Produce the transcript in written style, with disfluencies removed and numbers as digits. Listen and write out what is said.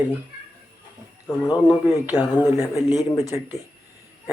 നമ്മളൊന്നും ഉപയോഗിക്കാറൊന്നുമില്ല. വലിയ ഇരുമ്പ് ചട്ടി.